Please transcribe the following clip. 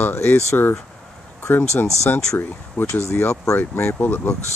Acer Crimson Sentry, which is the upright maple that looks